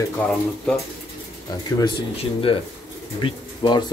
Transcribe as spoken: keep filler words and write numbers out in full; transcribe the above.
Karanlıkta, yani kümesin içinde bit varsa.